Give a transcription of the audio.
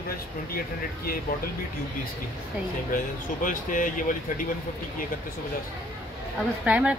Brush 2800 की है, bottle भी ट्यूब भी इसकी। सही। सेम प्राइस है। सुपर स्टे है ये वाली 3150 की है, 3150। अगर प्राइमर।